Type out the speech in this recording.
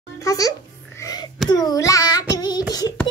开始。嘟啦嘟。